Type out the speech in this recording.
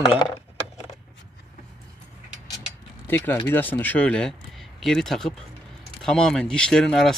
Tekrar vidasını şöyle geri takıp tamamen dişlerin arasına.